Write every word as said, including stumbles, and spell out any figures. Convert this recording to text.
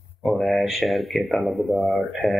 और है शहर के तालबगा अठे।